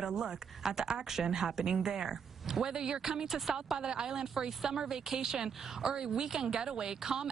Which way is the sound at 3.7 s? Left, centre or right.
Right.